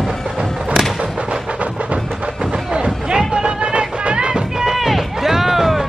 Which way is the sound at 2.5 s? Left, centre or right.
Right.